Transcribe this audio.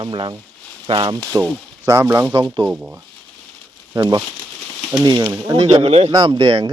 มหลังสามโต สามหลังสองโตบ่วะ แม่นบ่ อันนี้หยังนี่ อันนี้ก็น้ำแดง